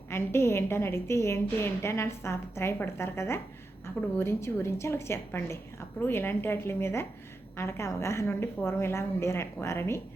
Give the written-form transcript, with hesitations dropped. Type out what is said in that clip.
అంటే ఏంటని అడిగితే ఏంటి ఏంటి అని వాళ్ళు తాపత్రయపడతారు కదా. అప్పుడు ఊరించి ఊరించి వాళ్ళకి చెప్పండి. అప్పుడు ఇలాంటి వాటి మీద వాళ్ళకి అవగాహన ఉండి పూర్వం ఇలా ఉండేవారని.